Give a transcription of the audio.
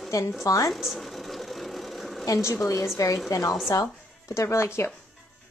Thin font, and Jubilee is very thin also, but they're really cute.